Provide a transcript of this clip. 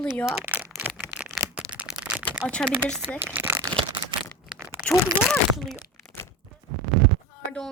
Açabilirsek. Çok zor açılıyor. Pardon.